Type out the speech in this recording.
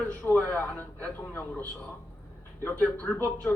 수호해야 하는 대통령으로서 이렇게 불법적.